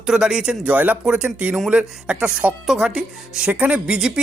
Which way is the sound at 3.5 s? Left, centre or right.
Right.